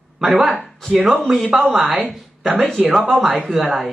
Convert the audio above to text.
หมายถึงว่าเขียนว่ามีเป้าหมาย แต่ไม่เขียนว่าเป้าหมายคืออะไร